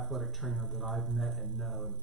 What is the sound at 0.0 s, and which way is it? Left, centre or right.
A man's voice, centre.